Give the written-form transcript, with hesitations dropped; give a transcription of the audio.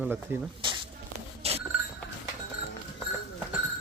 La thïn.